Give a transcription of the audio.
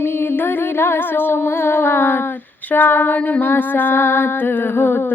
मी धरिला सोमवार, श्रावण मासात होतो.